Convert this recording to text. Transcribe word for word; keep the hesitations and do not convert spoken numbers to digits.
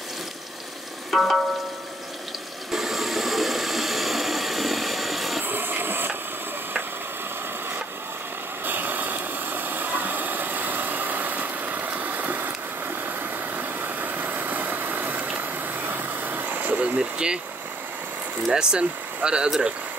सब्ज़ मिर्चें, लहसुन और अदरक।